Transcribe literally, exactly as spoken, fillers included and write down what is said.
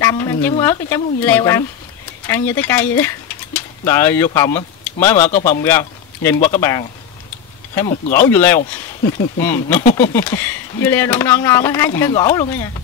Đâm ăn chấm ớt, cái chấm dưa leo ăn. Ăn như trái cây vậy đó. Đợi vô phòng á, mới mở cái phòng ra, nhìn qua cái bàn thấy một gỗ dưa leo. Ừ. Dưa leo non non non á, hái cái gỗ luôn đó nha.